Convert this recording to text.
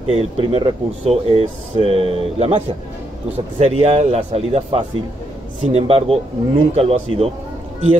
Que el primer recurso es la magia, o sea, que sería la salida fácil, sin embargo, nunca lo ha sido. Y